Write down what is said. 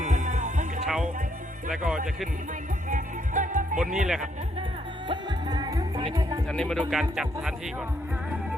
กระเช้าแล้วก็จะขึ้น บนนี้เลยครับ อันนี้มาดูการจัดสถานที่ก่อน